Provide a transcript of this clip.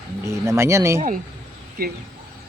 Hindi naman yan eh. Yan.